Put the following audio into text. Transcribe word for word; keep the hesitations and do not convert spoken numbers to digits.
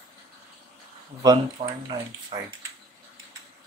one point nine five.